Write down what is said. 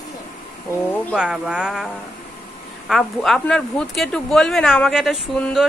ও বাবা, আপনার ভূতকে একটু বলবেন আমাকে একটা সুন্দর।